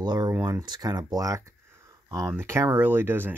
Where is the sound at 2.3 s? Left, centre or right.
Right.